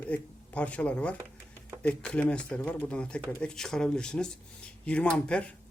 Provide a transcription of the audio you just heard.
Ek parçaları var. Ek klemensleri var. Buradan da tekrar ek çıkarabilirsiniz. 20 amper.